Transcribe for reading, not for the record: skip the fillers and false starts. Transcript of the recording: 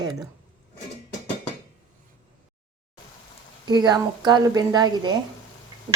ಅದು. ಈಗ ಮುಕ್ಕಾಲು ಬೆಂದಾಗಿದೆ.